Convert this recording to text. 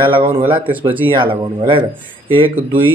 लगाउनु होला, त्यसपछि यहाँ लगाउनु होला है त। 1 2।